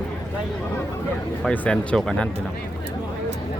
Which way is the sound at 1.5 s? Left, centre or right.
Centre.